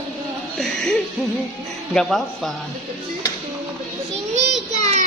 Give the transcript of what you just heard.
Nggak apa-apa. Sini.